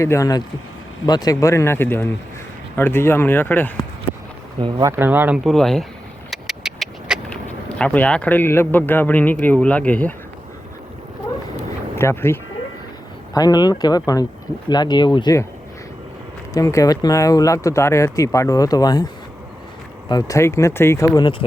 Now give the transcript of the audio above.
દેવાના, બસ એક ભરીને નાખી દેવાની. અડધી જો આમણી રખડે, વાકડાને વાળામાં પૂરવા છે. આપણી આખડેલી લગભગ ગાભણી નીકળી એવું લાગે છે. જાફરી ફાઇનલ ન કહેવાય, પણ લાગે એવું છે, કેમ કે વચમાં એવું લાગતું તારે હતી, પાડો હતો વાહે. હવે થઈ કે નથી થઈ ખબર નથી.